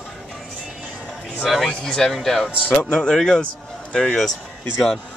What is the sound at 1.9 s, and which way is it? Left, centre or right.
A man's voice, centre.